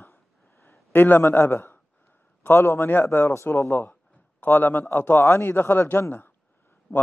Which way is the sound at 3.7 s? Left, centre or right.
Left.